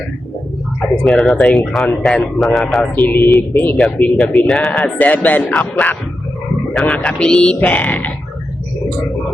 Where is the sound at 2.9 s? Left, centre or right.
Left.